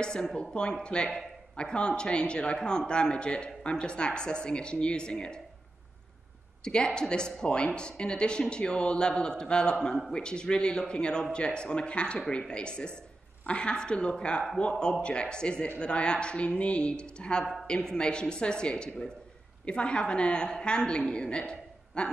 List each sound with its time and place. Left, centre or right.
0.0 s speech: centre
6.6 s speech: centre